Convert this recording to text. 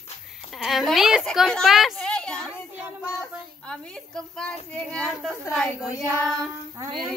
A mis compas. A mis compas bien altos traigo ya.